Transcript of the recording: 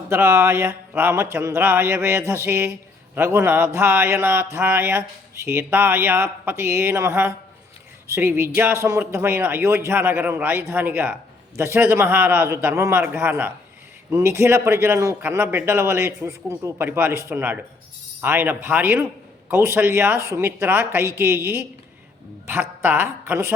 భద్రాయ రామచంద్రాయ వేధసే రఘునాథాయ నాథాయ సీతాయ పతయే నమః. శ్రీ విద్యాసమృద్ధమైన అయోధ్యానగరం రాజధానిగా దశరథ మహారాజు ధర్మ మార్గాన నిఖిల ప్రజలను కన్నబిడ్డల వలె చూసుకుంటూ పరిపాలిస్తున్నాడు. ఆయన భార్యలు కౌసల్య, సుమిత్ర, కైకేయి. భర్త.